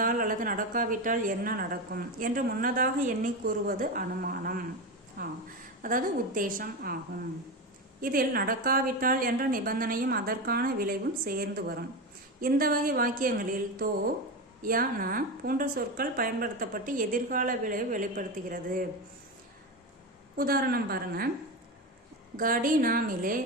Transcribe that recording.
அல்லது நடக்காவிட்டால் என்ன நடக்கும் என்று முன்னதாக எண்ணி கூறுவது அனுமானம், அதாவது உத்தேசம் ஆகும். இதில் நடக்காவிட்டால் என்ற நிபந்தனையும் அதற்கான விளைவும் சேர்ந்து வரும். இந்த வகை வாக்கியங்களில் தோ, ய, ந போன்ற சொற்கள் பயன்படுத்தப்பட்டு எதிர்கால விளைவு வெளிப்படுத்துகிறது. உதாரணம் பாருங்க. காடி நா மிலே.